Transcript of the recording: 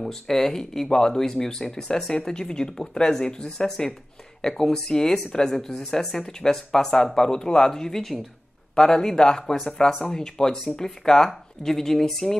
R igual a 2160 dividido por 360. É como se esse 360 tivesse passado para o outro lado dividindo. Para lidar com essa fração, a gente pode simplificar, dividindo em cima e